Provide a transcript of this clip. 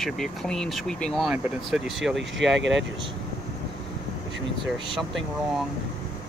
Should be a clean sweeping line, but instead you see all these jagged edges, which means there's something wrong.